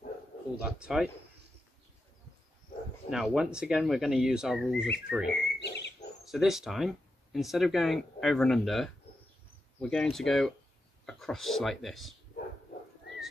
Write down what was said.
Pull that tight. Now, once again, we're going to use our rules of three. So this time, instead of going over and under, we're going to go across like this.